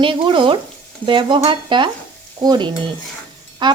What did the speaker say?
ধনে গুঁড়োর ব্যবহারটা করিনি।